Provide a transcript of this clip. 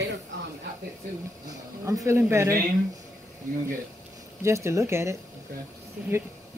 Outfit too. I'm feeling better. Game, you gonna get Just to look at it. Okay.